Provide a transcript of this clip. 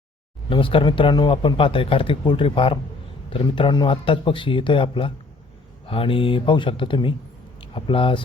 नमस्कार मित्रांनो, आपण पाहताय कार्तिक पोल्ट्री फार्म. तर मित्रांनो, आत्ताच पक्षी येतोय आपला आणि पाहू शकता तुम्ही आपला.